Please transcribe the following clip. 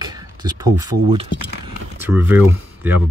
Just pull forward to reveal the other.